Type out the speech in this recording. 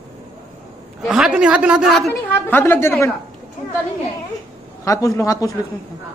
हाथ नहीं, हाथ नहीं, हाथ नहीं, हाथ लग जाएगा पेंट। छूटता नहीं है। हाथ पोंछ लो, हाथ पोंछ लो इसमें।